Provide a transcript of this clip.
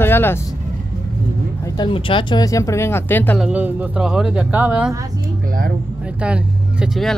Allá las. Ahí está el muchacho, siempre bien atenta los trabajadores de acá, ¿verdad? Ah, sí. Claro. Ahí está, se chivea.